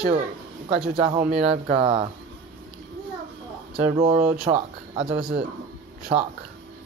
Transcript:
怪兽在后面那个，这 roller truck 啊，这个是 truck。